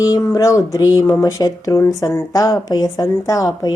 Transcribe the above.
रौद्री मम शत्रून् सन्तापय सन्तापय।